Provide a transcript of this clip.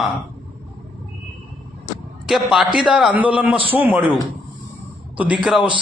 કે પાટીદાર આંદોલનમાં શું મળ્યું? તો દીકરાઓ.